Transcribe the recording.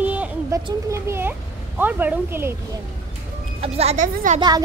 ये बच्चों के लिए भी है और बड़ों के लिए भी है। अब ज़्यादा से ज़्यादा।